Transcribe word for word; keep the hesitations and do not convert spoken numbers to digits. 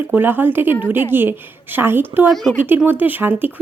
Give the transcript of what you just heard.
কোলাহল থেকে দূরে গিয়ে সাহিত্য আর প্রকৃতির মধ্যে শান্তি।